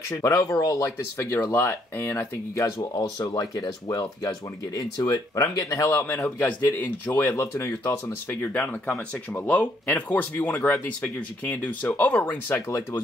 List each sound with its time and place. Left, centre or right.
0.4 s speech: left
1.1 s speech: left
2.6 s speech: left
7.1 s speech: left
12.5 s speech: left